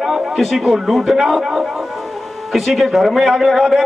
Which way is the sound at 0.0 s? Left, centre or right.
Centre.